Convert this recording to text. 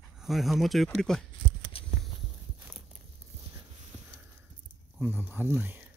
はいはい、もうちょいゆっくり来い。こんなんもあるのに。